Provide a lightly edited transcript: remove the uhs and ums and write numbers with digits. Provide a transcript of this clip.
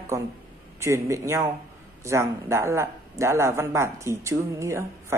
Còn truyền miệng nhau rằng đã là văn bản thì chữ nghĩa phải.